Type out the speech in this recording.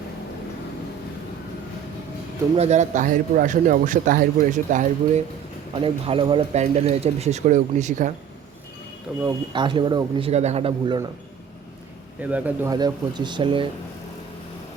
তোমরা যারা তাহেরপুর আসোনি অবশ্যই তাহেরপুর এসে, তাহেরপুরে অনেক ভালো ভালো প্যান্ডেল হয়েছে, বিশেষ করে অগ্নিশিখা। তোমরা আসলে পরে অগ্নিশিখা দেখাটা ভুলো না। এবারকার 2025 সালে।